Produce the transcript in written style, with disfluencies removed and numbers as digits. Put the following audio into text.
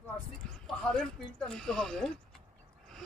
আসছি, পাহাড়ের ফিলটা নিতে হবে।